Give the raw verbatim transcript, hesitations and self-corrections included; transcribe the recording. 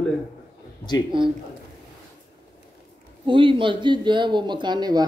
जी। पूरी मस्जिद जो है वो मकान।